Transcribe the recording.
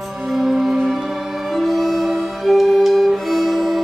(no speech)